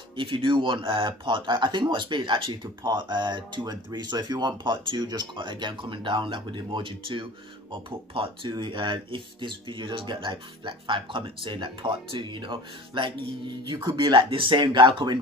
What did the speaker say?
If you do want part, I think what's split is actually to part 2 and 3. So if you want part 2, just again comment down like with emoji 2 or put part 2. If this video does get like 5 comments saying like part 2, you know, like you could be like the same guy coming.